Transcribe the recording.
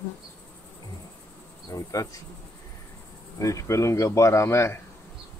Ia uitați. Deci pe lângă bara mea.